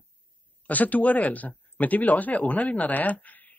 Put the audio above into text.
Og så dur det altså. Men det ville også være underligt, når der er.